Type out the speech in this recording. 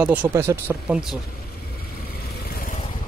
265 sarpanch.